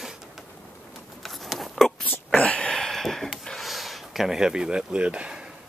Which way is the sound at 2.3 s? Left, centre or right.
Left.